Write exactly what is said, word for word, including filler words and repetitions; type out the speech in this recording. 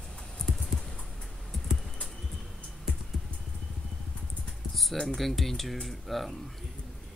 So I'm going to enter um,